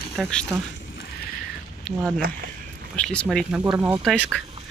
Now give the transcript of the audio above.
Так что, ладно, пошли смотреть на Горно-Алтайск.